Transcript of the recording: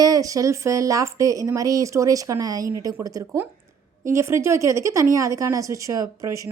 Shelf, loft இந்த மாதிரி ஸ்டோரேஜ்க்கான யூனிட்டும் கொடுத்துருக்கோம். இங்கே ஃப்ரிட்ஜ் வைக்கிறதுக்கு தனியாக அதுக்கான சுவிட்ச் ப்ரொவிஷன்.